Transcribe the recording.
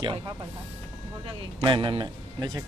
เกี่ยว ปล่อยเขาปล่อยเขาเขาเลือกเอง ไม่ใช่